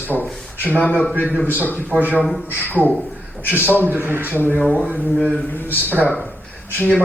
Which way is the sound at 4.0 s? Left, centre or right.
Right.